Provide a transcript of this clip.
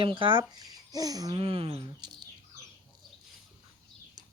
มครับ